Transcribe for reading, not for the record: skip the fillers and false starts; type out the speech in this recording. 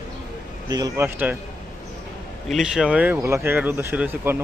বিকাল 5টায় ইলিশা হয়ে ভোলা খেয়াঘাটের উদ্দেশ্যে রয়েছে।